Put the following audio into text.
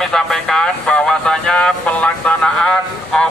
Sampaikan bahwasanya pelaksanaan.